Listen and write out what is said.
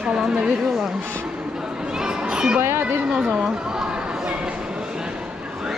Falan da veriyorlarmış. Su bayağı derin o zaman.